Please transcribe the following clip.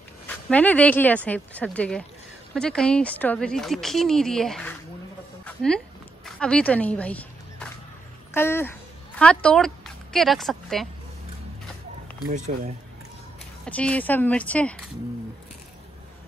मैंने देख लिया सब जगह, मुझे कहीं स्ट्रॉबेरी दिख ही नहीं रही है। अभी तो नहीं भाई, कल हाँ तोड़ के रख सकते हैं। मिर्च हो रहा है। अच्छा ये सब मिर्चें।